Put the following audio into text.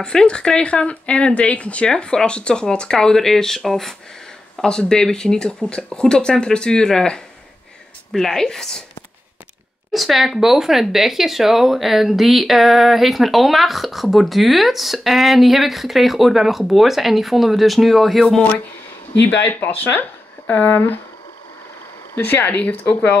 Vriend gekregen. En een dekentje voor als het toch wat kouder is of als het babytje niet goed op temperatuur blijft. Kunstwerk boven het bedje zo. En die heeft mijn oma geborduurd. En die heb ik gekregen ooit bij mijn geboorte. En die vonden we dus nu al heel mooi hierbij passen. Dus ja, die heeft ook wel